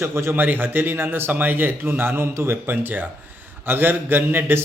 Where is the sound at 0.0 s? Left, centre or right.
Right.